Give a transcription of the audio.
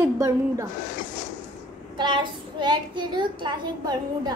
Bermuda. Class Classic Bermuda.